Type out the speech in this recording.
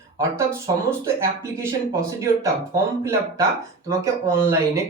অর্থাৎ সমস্ত application প্রসিডিওরটা, form fill আপটা তোমাকে অনলাইনে।